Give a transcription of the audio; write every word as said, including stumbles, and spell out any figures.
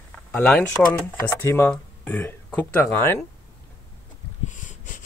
Allein schon das Thema Öl. Guckt da rein.